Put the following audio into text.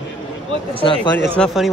What the It's not funny. It's not funny.